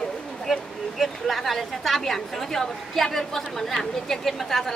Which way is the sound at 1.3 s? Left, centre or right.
Centre.